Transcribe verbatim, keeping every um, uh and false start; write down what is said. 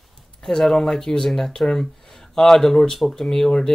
Because I don't like using that term, ah, the Lord spoke to me, or this.